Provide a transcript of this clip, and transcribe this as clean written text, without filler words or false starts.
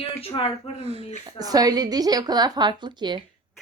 Çarparım Nisa. Söylediği şey o kadar farklı ki.